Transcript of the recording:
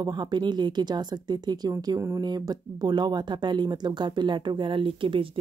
वहाँ पे नहीं लेके जा सकते थे, क्योंकि उन्होंने बोला हुआ था पहले ही, मतलब घर पे लेटर वगैरह लिख के भेज।